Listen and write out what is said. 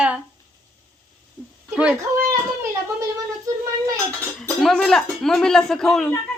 होय. खवळला मम्मीला, मम्मीला म्हणा चूल मांड नाही. मम्मीला असं खवळून.